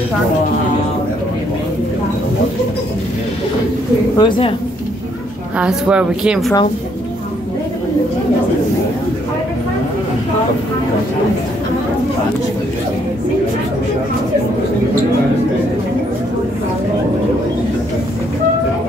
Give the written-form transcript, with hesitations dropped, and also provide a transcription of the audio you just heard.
Who's there? That's where we came from.